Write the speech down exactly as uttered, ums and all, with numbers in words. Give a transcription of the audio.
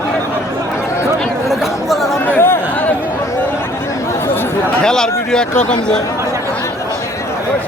খেলার ভিডিও একরকম যে।